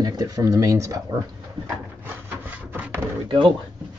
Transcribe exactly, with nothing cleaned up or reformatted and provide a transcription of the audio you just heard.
Connect it from the mains power. There we go.